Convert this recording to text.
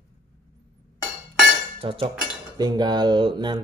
Cocok, tinggal nanti.